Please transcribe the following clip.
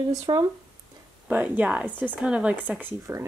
This from. But yeah, it's just kind of like sexy furniture.